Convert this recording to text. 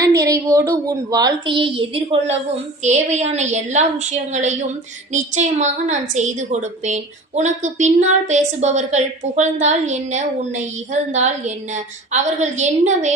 நிறைவோடு உன் வாழ்க்கையை எதிர்கொள்ளவும் தேவையான எல்லா விஷயங்களையும் நிச்சயமாக நான் செய்து கொடுப்பேன். உனக்கு பின்னால் பேசுபவர்கள் புகழ்ந்தால் என்ன, உன்னை இகழ்ந்தால் என்ன, அவர்கள் என்ன.